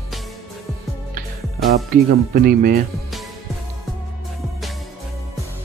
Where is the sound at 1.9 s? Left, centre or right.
Right.